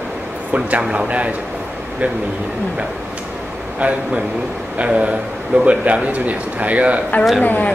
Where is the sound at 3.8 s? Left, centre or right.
Right.